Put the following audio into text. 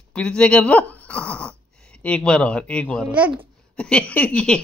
फिर से करना। एक बार और, एक बार और। ये।